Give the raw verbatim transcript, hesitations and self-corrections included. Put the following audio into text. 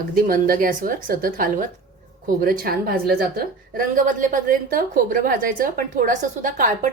अगदी मंद गॅसवर सतत हलवत खोबरं छान भाजलं जातं. रंग बदलेपर्यंत खोबरं भाजायचं, पण थोडासा सुद्धा काळपट.